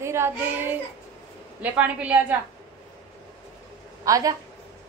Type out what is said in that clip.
राधे। ले पानी पी ले, आजा आजा।